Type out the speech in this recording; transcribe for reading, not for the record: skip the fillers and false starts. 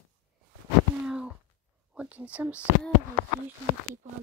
Now, watching some servers, usually people are.